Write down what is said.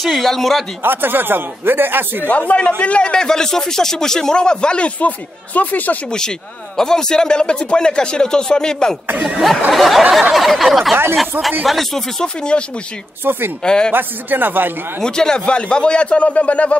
Almuradi. Hata sho zangu. Wede asili. Wallahi na billahi be vali sufi sho shibushi. Murongo vali sufi. Sufi sho shibushi. Wavo msirambe alo beti pwene kashire utsonswami bangu. Vali sufi. Vali sufi, sufi niyo shibushi. Sufi. Basi zitena vali. Mutena vali. Vavo yatsano mbemba na vavo.